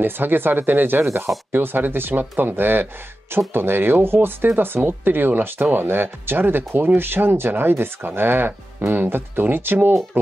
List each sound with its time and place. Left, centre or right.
0.0 s speech: right